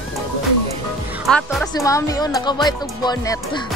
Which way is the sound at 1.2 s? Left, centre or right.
Centre.